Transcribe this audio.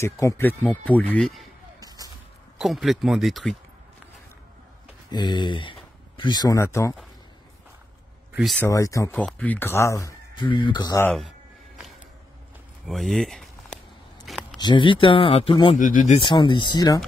C'est complètement pollué, complètement détruit. Et plus on attend, plus ça va être encore plus grave, plus grave. Vous voyez, j'invite, hein, à tout le monde de descendre ici, là.